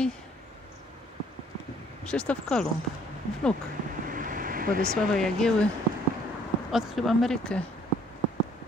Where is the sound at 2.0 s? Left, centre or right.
Centre.